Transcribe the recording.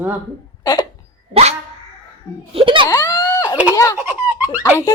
Riya.